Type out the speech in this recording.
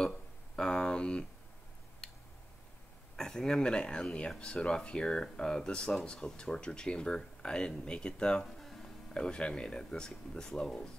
I think I'm gonna end the episode off here. This level's called Torture Chamber. I didn't make it though. I wish I made it. This level is